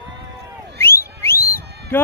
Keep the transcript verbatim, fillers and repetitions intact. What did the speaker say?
Go.